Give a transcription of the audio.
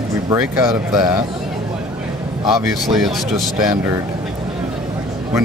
We break out of that. Obviously, it's just standard.